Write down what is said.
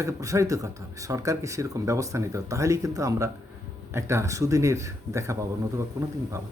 প্রসারিত করতে হবে, সরকারকে সেরকম ব্যবস্থা নিতে হবে, তাহলেই কিন্তু আমরা একটা সুদিনের দেখা পাবো, নতুবা কোনো দিন পাবো।